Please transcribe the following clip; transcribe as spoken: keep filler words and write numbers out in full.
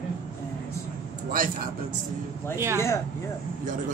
And Life happens to you. Yeah. Life, yeah, yeah. You gotta go.